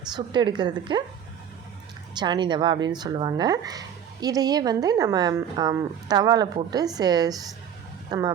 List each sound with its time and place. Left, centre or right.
0.3 s speech: centre
2.1 s speech: centre